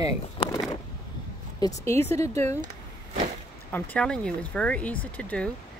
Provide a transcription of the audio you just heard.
It's easy to do. I'm telling you, it's very easy to do.